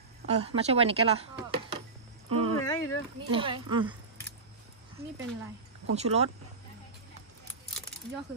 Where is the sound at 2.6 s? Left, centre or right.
Centre.